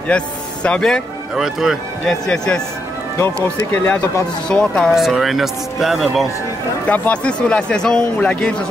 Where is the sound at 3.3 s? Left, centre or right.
Centre.